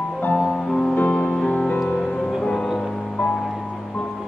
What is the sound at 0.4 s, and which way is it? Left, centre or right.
Music, centre.